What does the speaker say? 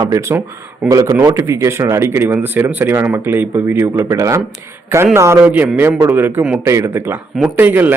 அப்டேட்ஸும் உங்களுக்கு நோட்டிஃபிகேஷன் அடிக்கடி வந்து சேரும். சரி வாங்க மக்களே, இப்போ வீடியோக்குள்ளே போயிடலாம். கண் ஆரோக்கியம் மேம்படுவதற்கு முட்டை எடுத்துக்கலாம். முட்டைகளில்